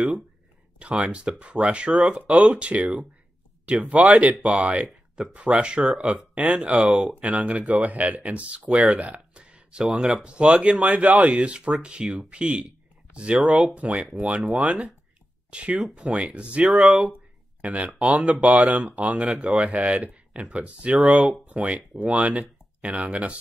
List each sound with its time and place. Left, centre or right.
0.7 s speech: right
13.7 s speech: right
14.4 s speech: centre
15.5 s speech: right
16.6 s speech: centre
17.1 s speech: right
19.3 s speech: centre
19.6 s speech: right